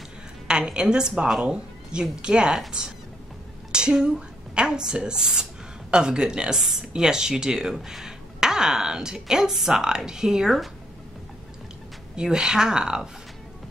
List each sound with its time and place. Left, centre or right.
0.5 s speech: centre
3.7 s a woman's voice: centre
6.6 s speech: centre
12.2 s speech: centre